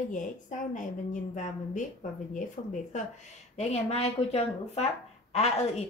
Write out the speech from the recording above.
Dễ, sau này mình nhìn vào mình biết và mình dễ phân biệt hơn. Để ngày mai cô cho ngữ pháp a ơ i.